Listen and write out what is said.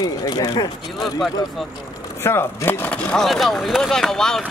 Again. You look like a fucking. Shut up, bitch. You look like a wild.